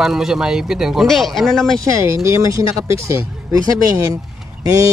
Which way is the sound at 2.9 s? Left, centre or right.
Right.